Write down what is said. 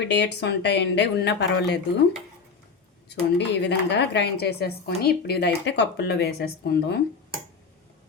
Dates ఉంటాయండి, ఉన్నా పర్వాలేదు. చూడండి, ఈ విధంగా గ్రైండ్ చేసేసుకొని ఇప్పుడు ఇదైతే కప్పుల్లో వేసేసుకుందాం.